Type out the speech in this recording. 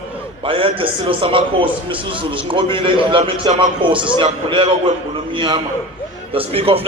Bayede Silo samakhosi, Misuzulu, sinqobile indlulamithi yamakhosi, siyakhuleka kwembulo omnyama. The Speaker of.